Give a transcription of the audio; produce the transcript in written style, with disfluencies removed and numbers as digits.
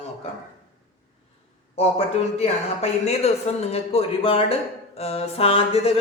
നോക്കാം. ഓപ്പർച്യൂണിറ്റിയാണ്. അപ്പം ഇന്നേ ദിവസം നിങ്ങൾക്ക് ഒരുപാട് സാധ്യതകൾ.